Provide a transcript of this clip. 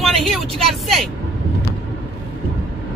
Want to hear what you got to say.